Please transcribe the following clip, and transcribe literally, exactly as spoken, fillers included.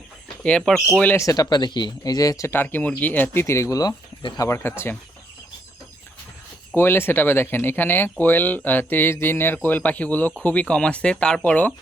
এরপর কোয়েলের সেট আপটা দেখি। এই যে হচ্ছে টার্কি মুরগি, তিতির, এগুলো খাবার খাচ্ছে। কোয়েলের সেট আপে দেখেন, এখানে কোয়েল তিরিশ দিনের কোয়েল পাখিগুলো খুবই কম আছে, তারপরও।